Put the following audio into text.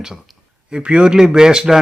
Purely based on.